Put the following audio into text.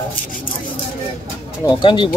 உக்காஞ்சி.